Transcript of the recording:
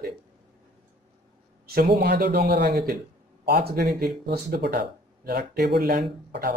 शंभू महादेव डोंगर रांगेतील पाचगणीतील प्रसिद्ध पठार, ज्याला टेबल लँड पठार.